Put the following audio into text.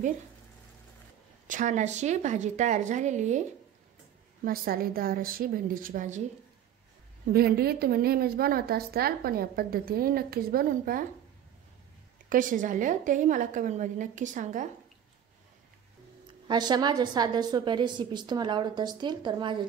छान अशी भाजी तयार झालेली आहे, मसालेदार अशी भेंडीची भाजी. भेंडी तुम्ही नेहमीच बनवत असाल, पण या पद्धतीने नक्कीच बनवून पहा. कसे झाले तेही मला कमेंटमध्ये नक्की सांगा. अशा माझ्या साध्या सोप्या रेसिपीज तुम्हाला आवडत असतील तर माझ्या